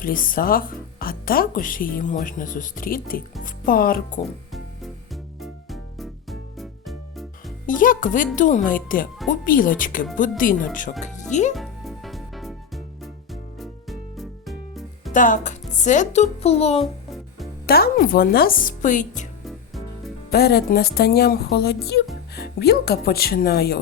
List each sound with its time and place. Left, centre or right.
0.0 s speech: left
4.5 s music: centre
7.7 s music: left
8.4 s speech: left
11.5 s music: centre
15.1 s speech: left
17.7 s speech: left
20.3 s speech: left